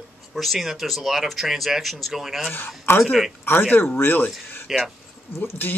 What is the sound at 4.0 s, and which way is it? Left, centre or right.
Speech, left.